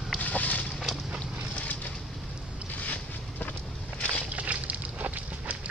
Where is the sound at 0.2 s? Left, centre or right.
Left.